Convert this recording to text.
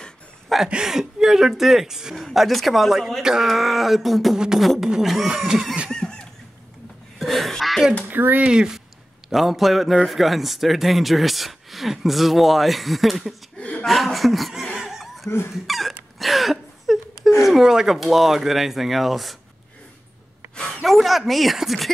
You guys are dicks. I just come out like, God. Boom, boom, boom, boom, boom. Good grief. Don't play with Nerf guns. They're dangerous. This is why. This is more like a vlog than anything else. No, not me.